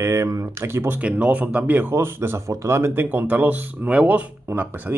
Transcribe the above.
Equipos que no son tan viejos, desafortunadamente encontrarlos nuevos, una pesadilla.